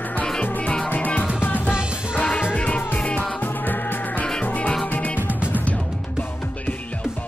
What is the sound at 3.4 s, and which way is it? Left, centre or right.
Music, left.